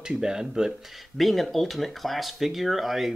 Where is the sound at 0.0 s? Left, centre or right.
Centre.